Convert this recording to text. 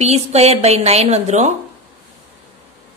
P square by 9 வந்துடும்.